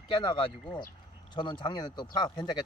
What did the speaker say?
깨놔가지고 저는 작년에 또 파 괜찮게.